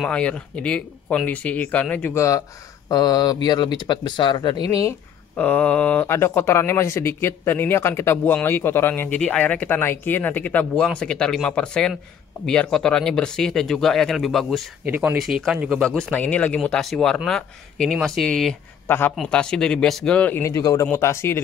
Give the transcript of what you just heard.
Air. Jadi kondisi ikannya juga biar lebih cepat besar. Dan ini ada kotorannya masih sedikit, dan ini akan kita buang lagi kotorannya. Jadi airnya kita naikin, nanti kita buang sekitar 5% biar kotorannya bersih dan juga airnya lebih bagus. Jadi kondisi ikan juga bagus. Nah, ini lagi mutasi warna, ini masih tahap mutasi dari best girl, ini juga udah mutasi dari.